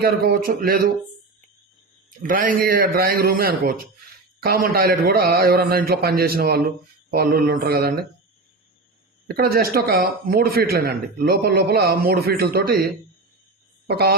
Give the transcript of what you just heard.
అనుకోవచ్చు, లేదు డ్రాయింగ్ రూమే అనుకోవచ్చు. కామన్ టాయిలెట్ కూడా ఎవరన్నా ఇంట్లో పనిచేసిన వాళ్ళు ఉంటారు కదండి. ఇక్కడ జస్ట్ ఒక 3 ఫీట్లేనండి. లోపల లోపల 3 ఫీట్లతోటి ఒక.